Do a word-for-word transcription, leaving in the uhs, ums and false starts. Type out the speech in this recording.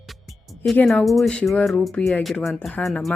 ಹೀಗೆ ನಾವು ಶಿವರೂಪಿಯಾಗಿರುವಂತಹ ನಮ್ಮ.